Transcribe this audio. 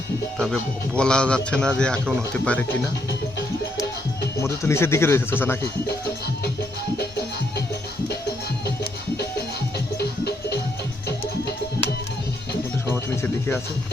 তবে বলা যাচ্ছে না যে আক্রমণ হতে পারে কিনা। মধু তো নিচের দিকে রয়েছে চাচা নাকি? মধু সম্ভবত নিচের দিকে আছে।